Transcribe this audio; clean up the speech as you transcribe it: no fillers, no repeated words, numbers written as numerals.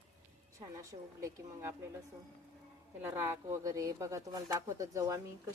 छान असे उबले की मग आपले लसूण, त्याला राख वगैरे बघा, तुम्हाला दाखवतच जाऊ आम्ही.